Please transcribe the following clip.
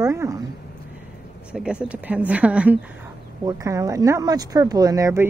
Brown. So I guess it depends on what kind of light. Not much purple in there, but